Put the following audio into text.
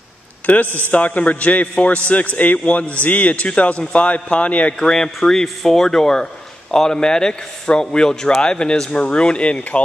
This is stock number J4681Z, a 2005 Pontiac Grand Prix four-door automatic front wheel drive and is maroon in color.